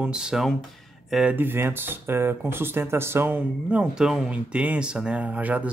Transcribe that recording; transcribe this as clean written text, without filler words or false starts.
Condição de ventos com sustentação não tão intensa, né? Rajadas.